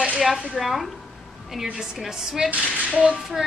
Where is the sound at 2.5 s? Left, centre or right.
Right.